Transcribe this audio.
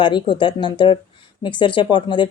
बारीक होतात. नंतर मिक्सरच्या पॉटमध्ये.